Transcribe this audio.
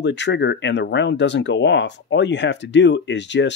The trigger and the round doesn't go off, all you have to do is just